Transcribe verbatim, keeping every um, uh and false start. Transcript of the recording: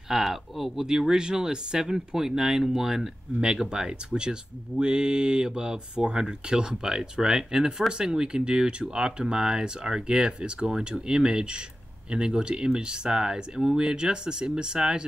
Uh, oh, well, the original is seven point nine one megabytes, which is way above four hundred kilobytes, right? And the first thing we can do to optimize our GIF is go into image and then go to image size. And when we adjust this image size,